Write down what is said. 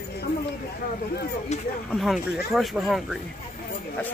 I'm a little bit tired, but we can go eat now. I'm hungry. Of course we're hungry.